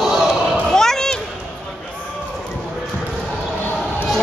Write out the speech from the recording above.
Warning!